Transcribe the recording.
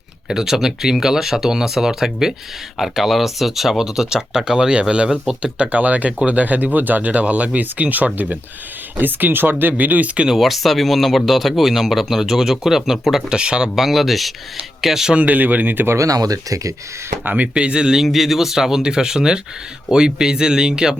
এটা হচ্ছে আপনার ক্রিম কালার, সাথে ওড়না সালোয়ার থাকবে। আর কালার আছে হচ্ছে আপাতত চারটা কালারই অ্যাভেলেবেল। প্রত্যেকটা কালার এক এক করে দেখাই দিব। যার যেটা ভালো লাগবে স্ক্রিনশট দিবেন। স্ক্রিনশট দিয়ে ভিডিও স্ক্রিনে WhatsApp imo number দেওয়া থাকবে, ওই নাম্বার আপনারা যোগাযোগ করে আপনার প্রোডাক্টটা সারা বাংলাদেশ cash on delivery নিতে পারবেন আমাদের থেকে। আমি পেজের লিঙ্ক দিয়ে দিব শ্রাবন্তী ফ্যাশনের, ওই পেজের লিঙ্কে।